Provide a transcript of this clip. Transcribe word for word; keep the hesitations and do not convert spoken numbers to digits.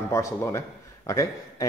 Barcelona, okay?